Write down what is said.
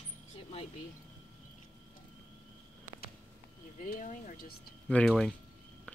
It might be. You videoing or just? Videoing.